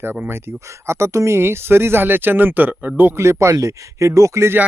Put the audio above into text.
ते आपण माहिती घेऊ. आता तुम्ही सरी झाल्याच्या नंतर डोकले पाडले, हे डोकले जे